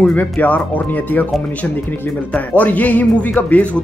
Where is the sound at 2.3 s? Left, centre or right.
Left.